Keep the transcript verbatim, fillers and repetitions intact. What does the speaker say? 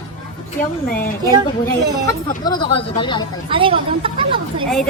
귀엽네. 야, 이거 뭐냐? 이거 파츠 다 떨어져가지고 난리 나겠다. 아니, 이거 좀 딱 달라붙어 있어. 야, 이제.